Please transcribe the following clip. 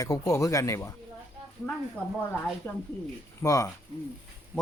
ครอบครัวคือกันนี่บ่ มันก็บ่หลายจังที่ บ่ อืม